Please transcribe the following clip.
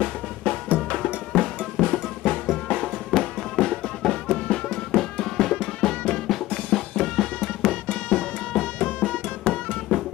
(no speech)